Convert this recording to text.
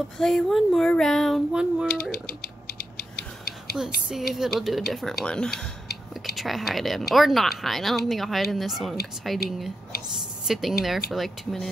Play one more round, one more round. Let's see if it'll do a different one. We could try hiding. Or not hide. I don't think I'll hide in this one because hiding, sitting there for like 2 minutes.